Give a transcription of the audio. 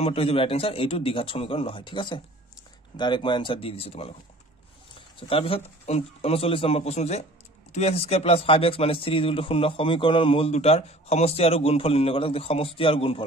নম্বৰটো হৈছে right answer. এইটো দ্বিঘাত সমীকৰণ নহয়, ঠিক আছে? ডাইৰেক্ট মই এনচাৰ দি দিছোঁ তোমালোকক। তাৰপিছত 39 নম্বৰ প্ৰশ্ন যে 2x² + 5x - 3 = 0 সমীকৰণৰ মূল দুটাৰ সমষ্টি আৰু গুণফল নিৰ্ণয় কৰা। সমষ্টি আৰু গুণফল।